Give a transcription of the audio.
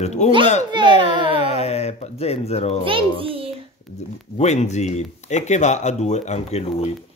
Una zenzero. Zenzi. Guenzi, e che va a 2 anche lui.